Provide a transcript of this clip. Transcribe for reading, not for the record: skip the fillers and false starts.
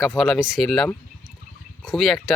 ফল আমি ছিঁড়লাম, খুবই একটা।